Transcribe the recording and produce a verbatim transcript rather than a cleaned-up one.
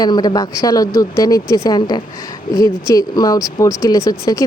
అనమాట. భక్షాలు వద్దు, వద్దని ఇచ్చేసే అంటారు. ఇది మా స్పోర్ట్స్కి వెళ్ళేసి వచ్చేసరికి.